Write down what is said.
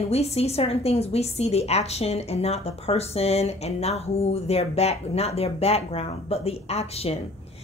We see certain things, we see the action and not the person and not their background, but the action.